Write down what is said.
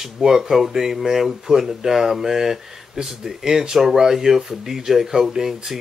Your boy Codeine, man. We putting it down, man. This is the intro right here for DJ Codeine.